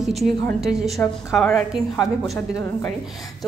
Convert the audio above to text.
খিচুড়ি ঘন্টের যেসব খাবার আর কি হবে প্রসাদ বিতরণকারী। তো।